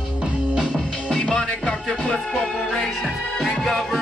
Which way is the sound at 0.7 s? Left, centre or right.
Centre.